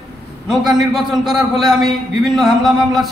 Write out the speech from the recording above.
নৌকা নির্বাচন করার ফলে আমি বিভিন্ন হামলা মামলার।